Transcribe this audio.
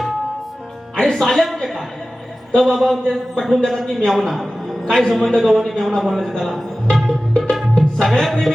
आणि साल्या म्हणजे काय? तर बाबा ते पटवून देतात की मेवना. काय संबंध गवळणी मेवना बोलण्याचा त्याला? सगळ्या प्रेमी.